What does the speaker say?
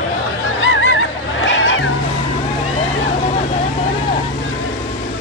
(no speech)